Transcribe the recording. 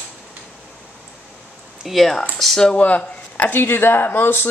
Yeah, so after you do that, mostly